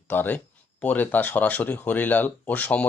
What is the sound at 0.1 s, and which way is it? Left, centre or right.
Speech, left.